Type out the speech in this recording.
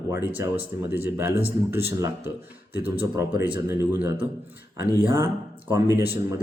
वाढीच्या अवस्थेमध्ये जे बॅलन्स न्यूट्रिशन लागतं ते तुमचं प्रॉपर याच्यातनं निघून जातं. आणि ह्या कॉम्बिनेशनमध्ये.